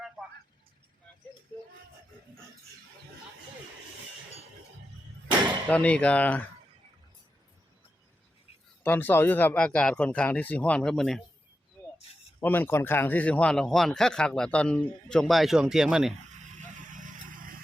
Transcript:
ตอนนี้ก็ ตอนเช้าอยู่ครับ อากาศค่อนข้างที่สิร้อนครับมื้อนี้ ว่ามันค่อนข้างที่สิร้อนแล้ว ร้อนคักๆล่ะ ตอนช่วงบ่ายช่วงเที่ยงมานี่